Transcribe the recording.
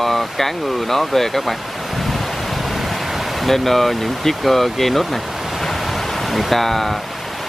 Cá ngừ nó về các bạn. Nên những chiếc ghe nốt này người ta.